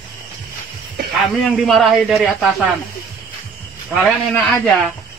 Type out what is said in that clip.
Kami yang dimarahi dari atasan. Kalian enak aja.